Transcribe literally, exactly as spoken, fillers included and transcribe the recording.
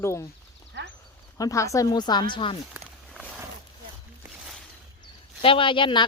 ดง มันผักใส่หมูสามชั้น แต่ว่ายันหนัก